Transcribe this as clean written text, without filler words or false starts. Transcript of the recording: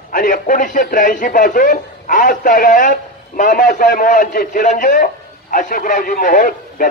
आणि 1983 पासून आज तागायत मामासाहेब मोहोळांचे चिरंजीव अशोकरावजी मोहोळ.